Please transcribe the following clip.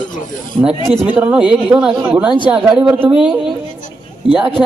नक्कीच मित्रांनो, 1-2 गुणांच्या आघाडीवर तुम्ही या.